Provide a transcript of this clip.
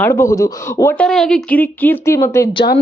ಮಾಡಬಹುದು. ಒಟ್ಟಾರೆಯಾಗಿ ಕಿರಿಕ್ ಕೀರ್ತಿ ಮತ್ತೆ.